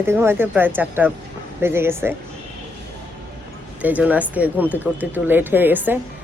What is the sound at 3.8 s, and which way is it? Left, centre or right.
Speech, centre.